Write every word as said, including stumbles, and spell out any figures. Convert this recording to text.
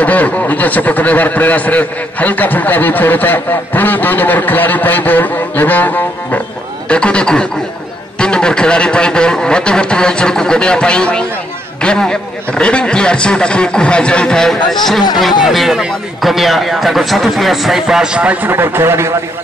Ball ନିଜ ସପକ୍ଷ ନେବାର ପ୍ରୟାସରେ ହାଲକା ଫୁଲକା ବିଫଳତା। ପୁଣି ଦୁଇ ନମ୍ବର ଖେଳାଳି ପାଇଁ ବଲ୍ ଏବଂ ଦେଖୁ ଦେଖୁ ତିନି ନମ୍ବର ଖେଳାଳି ପାଇଁ ବଲ୍। ମଧ୍ୟବର୍ତ୍ତୀ ଅଞ୍ଚଳକୁ ଗମିଆ ପାଇଁ game reading player ଯେଉଁଟାକି କୁହାଯାଇଥାଏ, ସେହିପରି ଭାବେ ଗମିଆ ତାଙ୍କ ସାଥୀ ପ୍ଲେୟାର ପାଇଁ ପାସ୍। ପାଞ୍ଚ ନମ୍ବର ଖେଳାଳି।